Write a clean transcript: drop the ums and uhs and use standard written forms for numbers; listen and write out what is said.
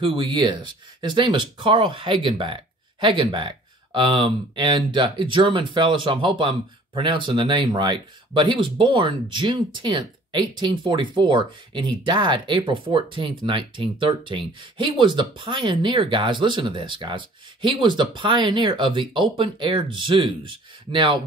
Who he is. His name is Carl Hagenbach. A German fellow, so I hope I'm pronouncing the name right. But he was born June 10th, 1844, and he died April 14th, 1913. He was the pioneer, guys. Listen to this, guys. He was the pioneer of the open-air zoos. Now,